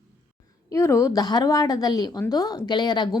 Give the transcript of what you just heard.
ಇವರು ಧಾರವಾಡದಲ್ಲಿ ಒಂದು ಗೆಳೆಯರ ಗುಂಪು.